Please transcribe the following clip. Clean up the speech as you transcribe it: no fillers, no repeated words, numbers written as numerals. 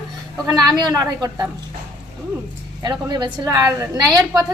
ওখানে আমিও লড়াই করতাম। এরকম ভেবেছিল। আর ন্যায়ের পথে।